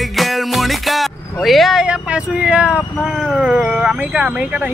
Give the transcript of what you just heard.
এয়া পাইছোহি, এয়া আপোনাৰ আমেৰিকাত আহি।